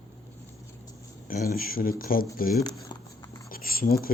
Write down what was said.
Yani şöyle katlayıp kutusuna.